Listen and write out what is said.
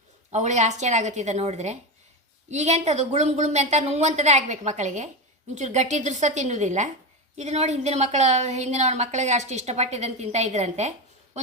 ಅವಳಿಗೆ ಆಶ್ಚರ್ಯ ಆಗುತ್ತೆ ಇದನ್ನು ನೋಡಿದ್ರೆ. ಈಗೆಂಥದ್ದು ಗುಳುಮ್ ಗುಳುಮ್ ಅಂತ ನುಂಗುವಂಥದ್ದೇ ಆಗ್ಬೇಕು ಮಕ್ಕಳಿಗೆ, ಒಂಚೂರು ಗಟ್ಟಿದ್ರು ಸಹ ತಿನ್ನುವುದಿಲ್ಲ. ಇದು ನೋಡಿ, ಹಿಂದಿನವ್ರ ಮಕ್ಕಳಿಗೆ ಅಷ್ಟು ಇಷ್ಟಪಟ್ಟು ಇದನ್ನು ತಿಂತಾ ಇದ್ರಂತೆ.